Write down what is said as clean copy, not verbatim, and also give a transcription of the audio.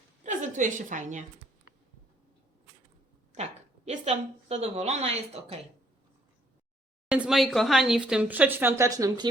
Prezentuje się fajnie. Tak, jestem zadowolona, jest ok. Więc moi kochani, w tym przedświątecznym klimacie.